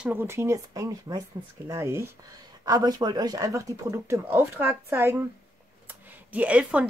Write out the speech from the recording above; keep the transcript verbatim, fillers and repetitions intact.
Routine ist eigentlich meistens gleich. Aber ich wollte euch einfach die Produkte im Auftrag zeigen. Die elf von